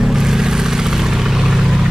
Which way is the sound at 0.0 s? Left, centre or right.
Centre.